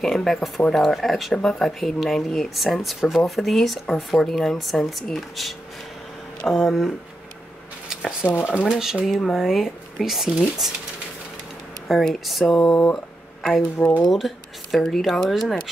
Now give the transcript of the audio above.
Getting back a $4 extra buck. I paid 98 cents for both of these, or 49 cents each. So I'm going to show you my receipt. Alright, so I rolled $30 in extra.